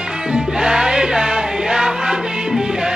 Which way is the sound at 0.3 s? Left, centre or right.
Right.